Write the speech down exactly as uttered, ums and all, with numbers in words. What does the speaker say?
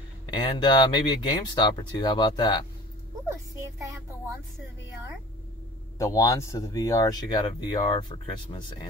And uh, maybe a GameStop or two. How about that? Ooh, see if they have the wands to the V R. The wands to the V R. She got a V R for Christmas, and